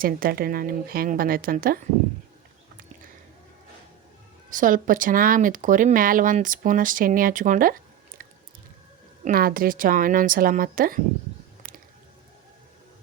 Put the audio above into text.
ತಡ್ರಿ, ನಾನು ನಿಮ್ಗೆ ಹೆಂಗೆ ಬಂದೈತಂತ. ಸ್ವಲ್ಪ ಚೆನ್ನಾಗಿ ಮಿದ್ಕೋರಿ. ಮ್ಯಾಲೆ ಒಂದು ಸ್ಪೂನಷ್ಟು ಎಣ್ಣೆ ಹಚ್ಕೊಂಡು ನಾದ್ರಿ ಇನ್ನೊಂದು ಸಲ ಮತ್ತು.